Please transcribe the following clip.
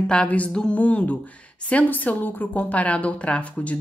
Rentáveis do mundo, sendo seu lucro comparado ao tráfego de